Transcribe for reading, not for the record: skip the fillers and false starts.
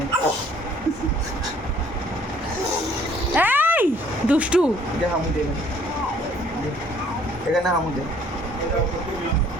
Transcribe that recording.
এই দুষ্টু। দে হামু দে, এখানে, দে। এখানে হামু দে।